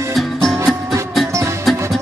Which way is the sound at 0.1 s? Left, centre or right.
Centre.